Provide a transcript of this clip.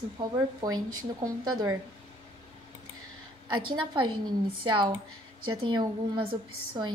No PowerPoint no computador. Aqui na página inicial já tem algumas opções.